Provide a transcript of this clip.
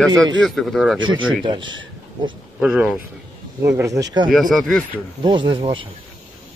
Я соответствую фотографии? Чуть-чуть дальше. Может, Пожалуйста. Номер значка. Я соответствую? Должность ваша.